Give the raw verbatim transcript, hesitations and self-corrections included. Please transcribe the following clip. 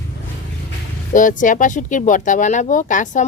তো চেপা শুটকির ভর্তা বানাবো, কাঁচা।